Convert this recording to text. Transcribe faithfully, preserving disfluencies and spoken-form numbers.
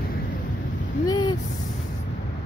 This.